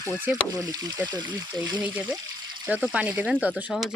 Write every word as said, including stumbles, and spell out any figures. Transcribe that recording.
পচে পুরো লিকুইডটা তৈরি তৈরি হয়ে যাবে। যত পানি দেবেন তত সহজে।